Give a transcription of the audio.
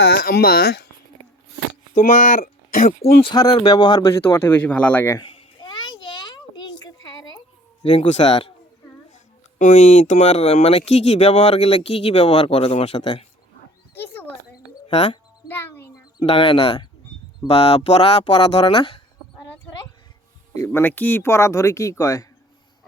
আম্মা, তোমার কোন স্যারের ব্যবহার বেশি তোমার বেশি ভালো লাগে? এই যে রিঙ্কু স্যারে। রিঙ্কু স্যার। ওই তোমার মানে কি কি ব্যবহার গেলে কি কি ব্যবহার করে তোমার সাথে? কিছু করে না। হ্যাঁ? ডাঙে না। ডাঙায় না বা পড়া পড়া ধরে না? ওরা ধরে। মানে কি পড়া ধরে কি কয়?